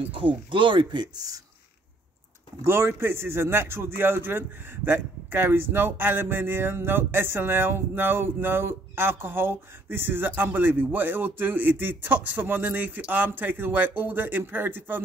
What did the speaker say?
Called Glory Pits. Glory Pits is a natural deodorant that carries no aluminium, no SLL, no alcohol. This is unbelievable. What it will do, it detox from underneath your arm, taking away all the impurity from